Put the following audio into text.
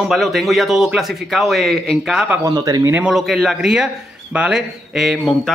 ¿Vale? Lo tengo ya todo clasificado en caja para cuando terminemos lo que es la cría, ¿vale? Montar.